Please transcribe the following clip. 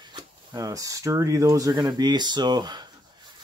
How sturdy those are going to be. So.